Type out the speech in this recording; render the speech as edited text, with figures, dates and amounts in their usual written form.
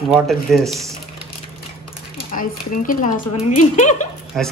What is this? Ice cream की लाश बन गई।